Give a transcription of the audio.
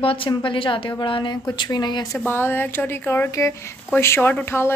बहुत सिंपल ही जाती हूँ बढ़ाने, कुछ भी नहीं, ऐसे बाल है चोरी करके कोई शॉर्ट उठा।